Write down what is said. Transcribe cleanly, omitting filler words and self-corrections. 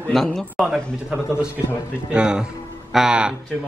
何の？なんかめっちゃたどたどしく喋っていて。うん。ああ。めっちゃうま。